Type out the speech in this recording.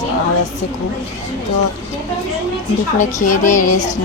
আওয়াজ আসছে খুব। তো দুপুরে খেয়ে দিয়ে রেস্ট।